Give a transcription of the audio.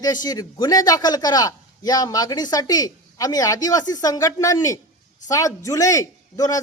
कायदेशीर गुन्हे दाखल करा या मागणीसाठी आम्ही आदिवासी संघटनांनी 7 जुलै 2000.